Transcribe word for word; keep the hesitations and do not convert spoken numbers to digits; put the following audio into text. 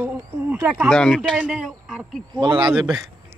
উল্টা কাপড় উল্টা এনে আর কি বলে রাজীব।